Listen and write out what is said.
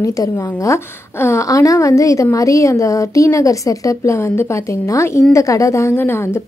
தருவாங்க. ஆனால் வந்து இதை மாதிரி அந்த டி நகர் செட்டப்பில் வந்து பார்த்திங்கன்னா இந்த கடை தாங்க நான் வந்து.